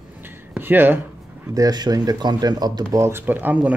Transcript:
Here they're showing the content of the box, but I'm gonna